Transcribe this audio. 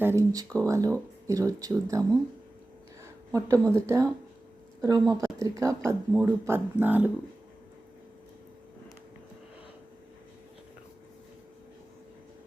ధరించుకోవాలో ఈరోజు చూద్దాము. మొట్టమొదట రోమపత్రిక 13:14.